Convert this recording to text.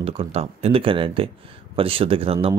అందుకుంటాం. ఎందుకనంటే పరిశుద్ధ గ్రంథం.